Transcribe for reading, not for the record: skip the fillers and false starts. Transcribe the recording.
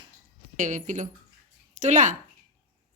पिलू तुला.